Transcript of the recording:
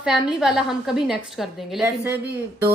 Family वाला हम कभी नेक्स्ट कर देंगे। लेकिन वैसे भी 2